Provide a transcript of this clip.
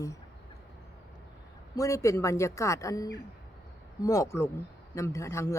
มื้อนี้เป็นบรรยากาศอันหมอกลงนำทางเฮือน